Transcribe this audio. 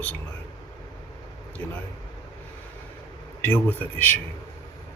Alone, you know? Deal with that issue.